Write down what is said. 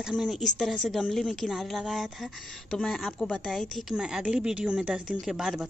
मैंने इस तरह से गमले में किनारे लगाया था, तो मैं आपको बताई थी कि मैं अगली वीडियो में 10 दिन के बाद।